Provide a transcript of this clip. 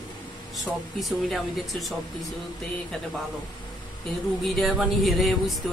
সব কিছু মিলে আমি দেখছি সব কিছুতে এখানে ভালো। এই রুগীরা মানে হেরে বুঝতে।